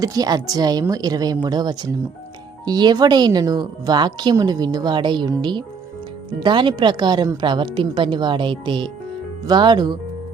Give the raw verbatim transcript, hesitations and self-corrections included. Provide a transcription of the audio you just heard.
మొదటి అధ్యాయము ఇరవై మూడవ వచనము. ఎవడైనను వాక్యమును వినువాడై ఉండి దాని ప్రకారం ప్రవర్తింపని వాడైతే వాడు.